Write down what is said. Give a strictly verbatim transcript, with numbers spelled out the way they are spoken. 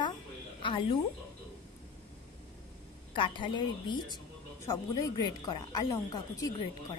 আলু, কাঁঠালের বীজ সবগুলোই গ্রেট করা, আর লঙ্কা কুচি গ্রেট করা।